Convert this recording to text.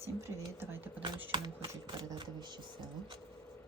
Всім привіт! Давайте подивимося, що нам хочуть передати вищі сили.